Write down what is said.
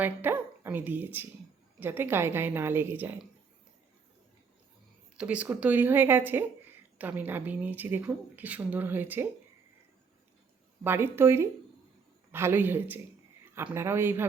একটা আমি দিয়েছি যাতে গায়ে গায়ে না লেগে যায়। তো বিস্কুট তৈরি হয়ে গেছে, তো আমি নামিয়ে নিয়েছি। দেখুন কি সুন্দর হয়েছে, বাড়ির তৈরি, ভালোই হয়েছে। আপনারাও এইভাবে।